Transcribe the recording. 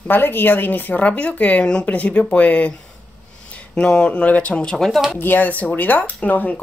¿Vale? Guía de inicio rápido, que en un principio pues no le voy a echar mucha cuenta, ¿vale? Guía de seguridad. Nos